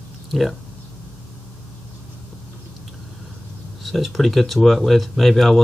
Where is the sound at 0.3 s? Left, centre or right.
Centre.